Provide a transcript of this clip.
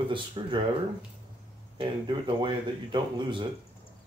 With a screwdriver, and do it in a way that you don't lose it.